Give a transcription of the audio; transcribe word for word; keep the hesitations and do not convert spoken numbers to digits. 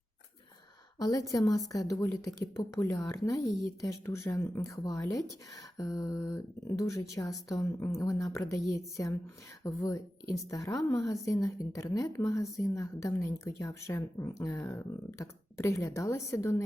Але ця маска доволі таки популярна, її теж дуже хвалять. Дуже часто вона продається в інстаграм-магазинах, в інтернет-магазинах. Давненько я вже так приглядалася до неї.